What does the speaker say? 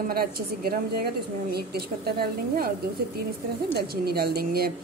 हमारा अच्छे से गर्म हो जाएगा तो इसमें हम एक तेज़पत्ता डाल देंगे और 2 से 3 इस तरह से दालचीनी डाल देंगे।